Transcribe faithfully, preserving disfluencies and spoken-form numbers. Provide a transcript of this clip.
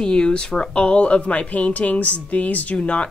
Use for all of my paintings. These do not